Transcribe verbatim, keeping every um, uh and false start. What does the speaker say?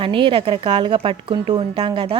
అని రకరకాలుగా పట్టుకుంటూ ఉంటాం కదా.